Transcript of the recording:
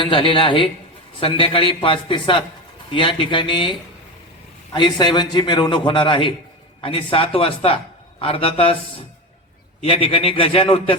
झालेलं आहे. संध्याकाळी 5 ते 7 या ठिकाणी आईसाहेबांची मिरवणूक होणार आहे आणि 7 वाजता अर्धा तास या ठिकाणी गजानृत्याचं.